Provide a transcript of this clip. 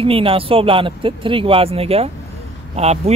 Mingdan hisoblanibdi tirik vazniga. Bu.